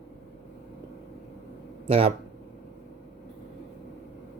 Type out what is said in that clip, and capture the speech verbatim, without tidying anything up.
นะครับ